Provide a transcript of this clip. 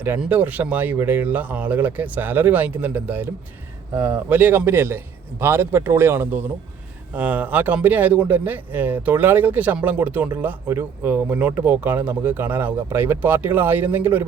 2 വർഷമായി ഇവിടെയുള്ള ആളുകളൊക്കെ സാലറി വാങ്ങിക്കുന്നുണ്ട്. എന്തായാലും വലിയ കമ്പനിയല്ലേ, ഭാരത് പെട്രോളിയം ആണെന്ന് തോന്നുന്നു. ആ കമ്പനി ആയതുകൊണ്ട് തന്നെ തൊഴിലാളികൾക്ക് ശമ്പളം കൊടുത്തുകൊണ്ടുള്ള ഒരു മുന്നോട്ട് പോക്കാണ് നമുക്ക് കാണാനാവുക. പ്രൈവറ്റ് പാർട്ടികളായിരുന്നെങ്കിൽ ഒരു